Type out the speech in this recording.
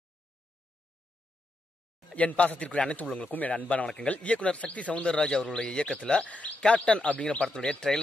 என் பாசத்திற்குரிய அனைத்து உள்ளங்களுக்கும் என் அன்பான வணக்கங்கள். இயக்குனர் சக்தி சவுந்தரராஜ் அவர்களுடைய இயக்கத்தில் கேப்டன் அப்படிங்கிற படத்தினுடைய ட்ரெய்லர்.